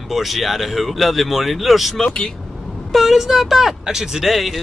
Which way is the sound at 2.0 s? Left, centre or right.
Centre.